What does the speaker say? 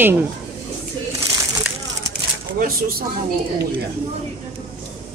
Ovo je susamovo ulje.